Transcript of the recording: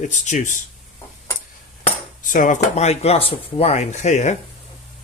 Its juice. So I've got my glass of wine here.